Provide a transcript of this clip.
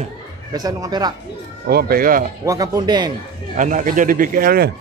Biasa orang Perak. Orang Perak. Orang Kampung Den. Anak kerja di BKL ke?